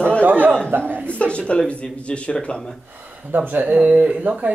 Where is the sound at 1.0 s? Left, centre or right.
Left.